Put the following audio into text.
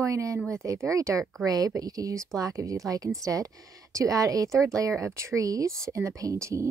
Going in with a very dark gray, but you could use black if you'd like instead, to add a third layer of trees in the painting.